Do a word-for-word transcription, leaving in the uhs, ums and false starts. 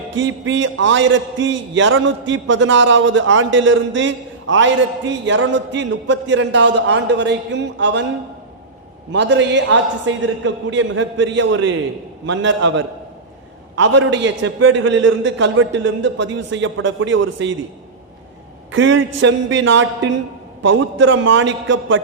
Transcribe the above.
கிபி ஆயிரத்தி இருநூத்தி பதினாறாவது ஆண்டிலிருந்து ஆயிரத்தி இருநூத்தி முப்பத்தி இரண்டாவது ஆண்டு வரைக்கும் அவன் மதுரையை ஆட்சி செய்திருக்கக்கூடிய மிகப்பெரிய ஒரு மன்னர் அவர். அவருடைய செப்பேடுகளிலிருந்து, கல்வெட்டிலிருந்து பதிவு செய்யப்படக்கூடிய ஒரு செய்தி, கீழ் செம்பி நாட்டின் பௌத்திர மாணிக்க.